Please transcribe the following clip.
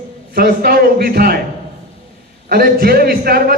સંસ્થાઓ ઊભી થાય અને જે વિસ્તારમાં.